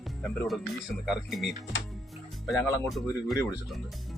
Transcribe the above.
രണ്ടുപേരും കൂടെ വീശുന്നു കറക്കി മീൻ. അപ്പം ഞങ്ങൾ അങ്ങോട്ട് പോയി ഒരു വീഡിയോ പിടിച്ചിട്ടുണ്ട്.